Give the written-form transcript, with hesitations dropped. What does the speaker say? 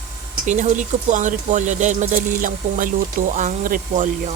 Pinahuli ko po ang repolyo dahil madali lang pong maluto ang repolyo.